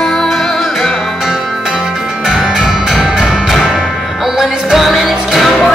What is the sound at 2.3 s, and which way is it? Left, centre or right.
Music, centre.